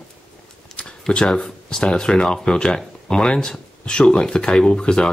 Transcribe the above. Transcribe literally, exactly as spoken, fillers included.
which have a standard three and a half mil jack on one end, a short length of cable because they are